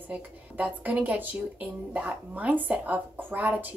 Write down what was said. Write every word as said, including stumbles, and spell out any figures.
That's gonna get you in that mindset of gratitude.